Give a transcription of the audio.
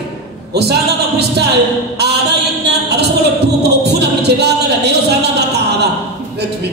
Osanga Abakristaayo abalina abasobola okutuuka okufuna buli kye baagala, naye osanga bakaaba. Let me.